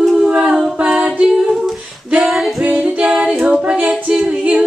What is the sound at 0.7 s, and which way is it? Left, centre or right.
A capella, centre.